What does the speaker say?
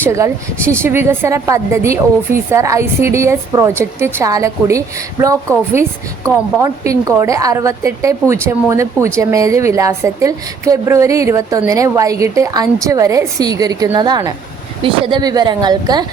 ശിശുവികസന പദ്ധതി officer, ICDS project, Chalakudy block office compound, pincode 680307 വിലാസത്തിൽ ഫെബ്രുവരി 21-ന് വൈകിട്ട് 5 വരെ സ്വീകരിക്കുന്നതാണ്. വിശദവിവരങ്ങൾക്ക്.